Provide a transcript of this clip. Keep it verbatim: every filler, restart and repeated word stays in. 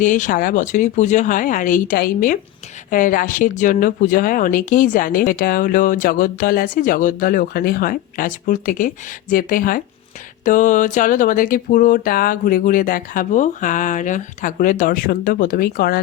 সারা বছরই পুজো হয়, আর এই টাইমে রাসের জন্য পুজো হয়, অনেকেই জানে। এটা হলো জগদ্দল আছে, জগদ্দলে ওখানে হয়, রাজপুর থেকে যেতে হয়। তো চলো তোমাদেরকে পুরোটা ঘুরে ঘুরে দেখাবো। আর ঠাকুরের দর্শন তো প্রথমেই করা।